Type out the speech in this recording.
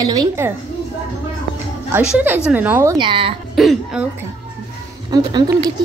Yellowing. Are you sure that isn't an olive? Nah. Okay. I'm gonna get these.